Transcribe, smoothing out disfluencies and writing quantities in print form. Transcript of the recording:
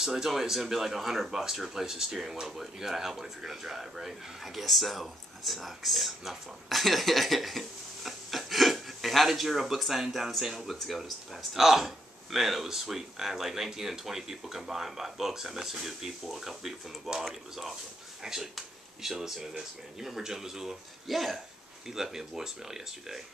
So they told me it's going to be like $100 to replace the steering wheel, but you got to have one if you're going to drive, right? I guess so. That sucks. Yeah, not fun. Hey, how did your book signing down in St. Albans go this past Tuesday? Oh, man, it was sweet. I had like 19 and 20 people come by and buy books. I met some good people, a couple people from the blog. It was awesome. Actually, you should listen to this, man. You remember Joe Mazzulla? Yeah. He left me a voicemail yesterday.